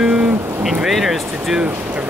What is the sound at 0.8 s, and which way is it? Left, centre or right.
Speech, centre.